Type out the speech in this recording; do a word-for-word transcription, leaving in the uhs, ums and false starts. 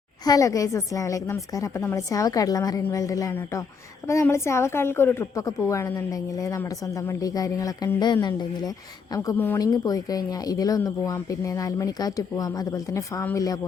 Hello guys, അസ്സലാമു അലൈക്കും, നമസ്കാരം. അപ്പോൾ നമ്മൾ ചാവക്കാടിലെ മറൈൻ വേൾഡിലാണ് കേട്ടോ. അപ്പോൾ നമ്മൾ ചാവക്കാടിലേക്ക് ഒരു ട്രിപ്പൊക്കെ പോവുകയാണെന്നുണ്ടെങ്കിൽ, നമ്മുടെ സ്വന്തം വണ്ടി കാര്യങ്ങളൊക്കെ ഉണ്ട് എന്നുണ്ടെങ്കിൽ നമുക്ക് മോർണിംഗ് പോയി കഴിഞ്ഞാൽ ഇതിലൊന്ന് പോവാം, പിന്നെ നാല് മണിക്കാറ്റ് പോവാം, അതുപോലെ തന്നെ ഫാം വില്ല പോവാം.